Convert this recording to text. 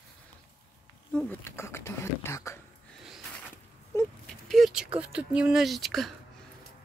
Ну вот как-то вот так. Ну, перчиков тут немножечко.